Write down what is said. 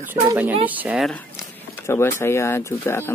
Sudah banyak di-share. Coba saya juga akan.